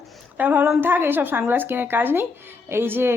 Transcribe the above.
তাই ভাবলাম থাক, এইসব সানগ্লাস কিনে কাজ নেই। এই যে।